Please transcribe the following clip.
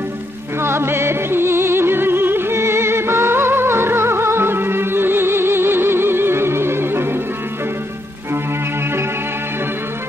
밤에 피는 해바라기.